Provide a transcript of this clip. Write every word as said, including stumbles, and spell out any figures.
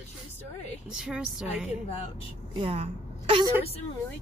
True story. True story. I can vouch. Yeah. There were some really